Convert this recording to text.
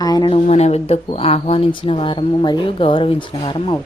ఆయనను మన వద్దకు ఆహ్వానించిన వారము మరియు గౌరవించిన వారము.